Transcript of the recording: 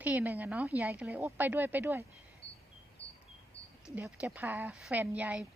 ที่หนึ่งอะเนาะยายก็เลยโอ้ไปด้วยไปด้วย เดี๋ยวจะพาแฟนยาย